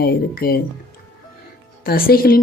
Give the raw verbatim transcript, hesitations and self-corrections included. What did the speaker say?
இருக்குது. தசைகளின்.